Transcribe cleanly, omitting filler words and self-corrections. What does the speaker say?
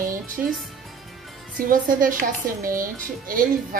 Se você deixar semente, ele